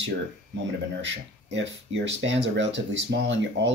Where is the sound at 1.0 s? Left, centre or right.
Right.